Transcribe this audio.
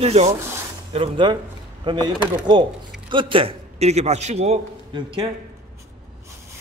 힘들죠, 여러분들. 그러면 옆에 놓고 끝에 이렇게 맞추고 이렇게.